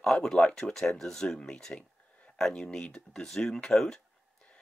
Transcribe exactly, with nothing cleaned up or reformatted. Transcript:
I would like to attend a Zoom meeting, and you need the Zoom code.